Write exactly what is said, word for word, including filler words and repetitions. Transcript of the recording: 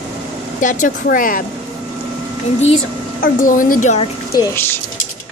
That's a crab. And these are glow-in-the-dark fish.